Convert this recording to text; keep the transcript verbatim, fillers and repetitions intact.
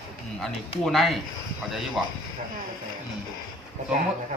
อืมอันนี้คู่ในเข้าใจอยู่บ่ ครับ อืม สมมติ